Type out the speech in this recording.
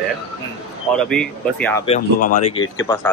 हैं। और अभी बस यहाँ पे हम लोग हमारे गेट के पास आ।